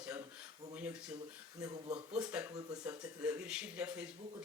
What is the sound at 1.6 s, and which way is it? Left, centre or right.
Speech, centre.